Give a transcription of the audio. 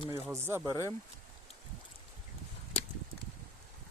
Ми його заберемо.